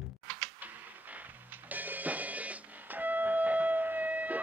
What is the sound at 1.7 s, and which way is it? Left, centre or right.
Music, right.